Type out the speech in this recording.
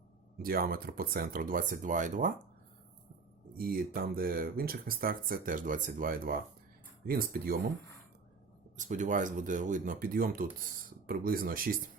Діаметр по центру 22,2. І там, де в інших містах, це теж 22,2. Він з підйомом. Сподіваюсь, буде видно. Підйом тут приблизно 6.